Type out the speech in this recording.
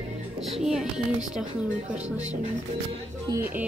So yeah, he is definitely my first listener. He